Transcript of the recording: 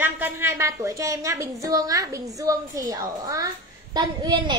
Cân 23 tuổi cho em nhá. Bình Dương á, Bình Dương thì ở Tân Uyên này.